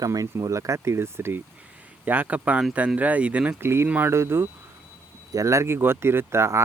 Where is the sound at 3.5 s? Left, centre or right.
Right.